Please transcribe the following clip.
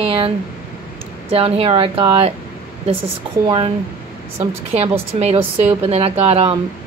And down here I got, this is corn, some Campbell's tomato soup, and then I got